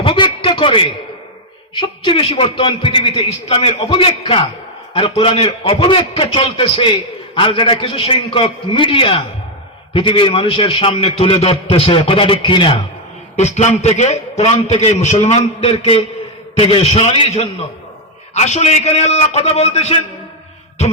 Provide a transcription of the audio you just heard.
অপব্যাখ্যা করে। সবচেয়ে বেশি বর্তমান পৃথিবীতে ইসলামের অপব্যাখ্যা আর কোরআনের অপব্যাখ্যা চলতেছে, আর যেটা কিছু সংখ্যক মিডিয়া পৃথিবীর মানুষের সামনে তুলে ধরতেছে। কথা ঠিক কিনা? ইসলাম থেকে, কোরআন থেকে, মুসলমানদেরকে থেকে সরানোর জন্য। আসলে এখানে আল্লাহ কথা বলতেছেন।